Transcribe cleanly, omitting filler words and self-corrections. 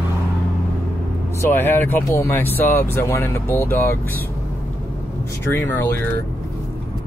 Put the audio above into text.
So I had a couple of my subs that went into Bulldog's stream earlier.